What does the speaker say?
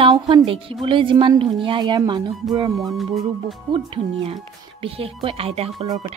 গাঁওখন দেখিবলৈ যিমান ধুনীয়া, ইয়াৰ মানুহবোৰৰ মনবোৰো বহুত ধুনীয়া, বিশেষকৈ আইতাসকলৰ কথা।